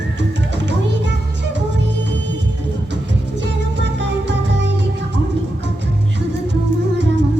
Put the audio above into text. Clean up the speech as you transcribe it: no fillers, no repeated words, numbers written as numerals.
ওই ডাকছে বই, যেন পাতায় পাতায় লেখা অনেক কথা শুধু তোমার আমার।